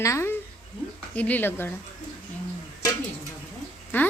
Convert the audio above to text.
నా ఇడ్లీలకు కూడా. చట్నీ. ఆ?